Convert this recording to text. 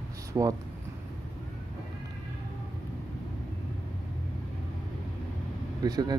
SWOT. Risetnya.